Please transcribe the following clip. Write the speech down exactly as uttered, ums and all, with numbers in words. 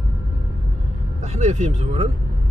إحنا في مزورن.